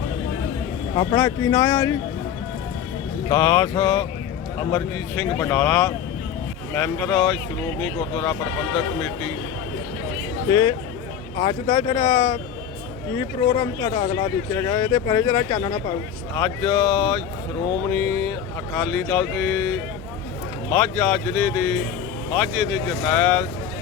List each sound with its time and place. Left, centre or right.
0.9 s speech: centre
3.2 s speech: centre
10.5 s speech: centre
20.7 s speech: centre